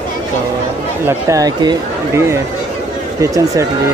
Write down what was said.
तो लगता है कि किचन सेट लिए।